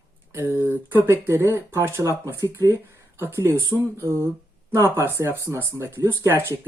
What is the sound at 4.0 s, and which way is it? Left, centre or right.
Speech, right.